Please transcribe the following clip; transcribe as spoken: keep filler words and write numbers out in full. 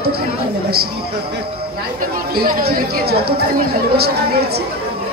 যতখানি ভালোবাসি, এই পৃথিবীকে যতখানি ভালোবাসা দিয়েছে।